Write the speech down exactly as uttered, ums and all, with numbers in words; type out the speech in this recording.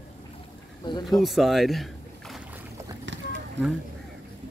Poolside. Huh?